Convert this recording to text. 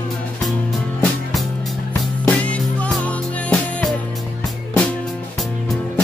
Free falling.